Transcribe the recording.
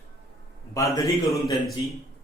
बांधणी करून त्यांची.